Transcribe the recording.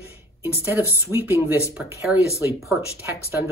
Instead of sweeping this precariously perched text under